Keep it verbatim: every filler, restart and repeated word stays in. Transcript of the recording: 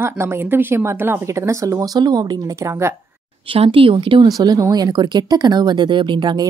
நம்ம எந்த விஷயமா இருந்தாலும் அவகிட்ட தானே சொல்லுவோம் சொல்லுவோம் அப்படின்னு நினைக்கிறாங்க. சாந்தி, உன்கிட்ட ஒன்று சொல்லணும், எனக்கு ஒரு கெட்ட கனவு வந்தது அப்படின்றாங்க.